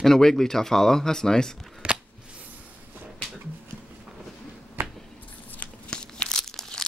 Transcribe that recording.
And a Wigglytuff holo. That's nice.